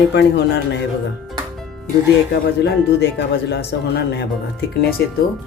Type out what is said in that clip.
पाणी होणार नाही बघा. दुधी एका बाजूला आणि दूध एका बाजूला असं होणार नाही बघा. थिकनेस येतो.